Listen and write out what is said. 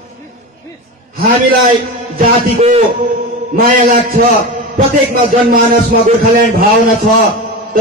हामीलाई जातिको माया लाग्छ, प्रत्येकमा जनमानसमा गोर्खाल्यान्ड भावना छ।